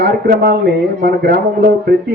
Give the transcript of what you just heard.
కార్యక్రమాలని మన గ్రామంలో ప్రతి